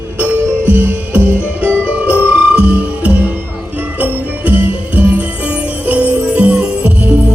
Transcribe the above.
(no speech)